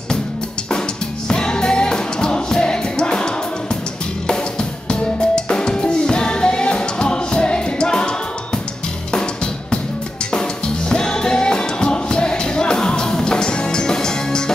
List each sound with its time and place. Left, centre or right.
1.3 s music: centre
9.1 s drum kit: centre
10.9 s music: centre